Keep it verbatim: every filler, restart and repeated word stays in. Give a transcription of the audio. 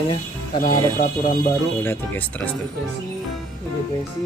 Karena ada peraturan baru. Tuh lihat tuh guys, stres tuh. Depresi, depresi.